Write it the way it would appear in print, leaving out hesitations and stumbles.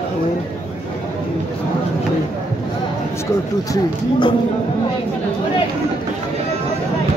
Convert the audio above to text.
Score 2-3.